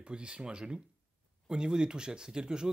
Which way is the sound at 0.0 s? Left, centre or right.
Right.